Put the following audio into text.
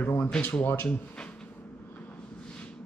Everyone, thanks for watching.